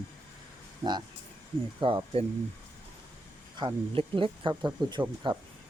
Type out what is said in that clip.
นะนี่ก็เป็น คันเล็กๆครับท่านผู้ชมครับ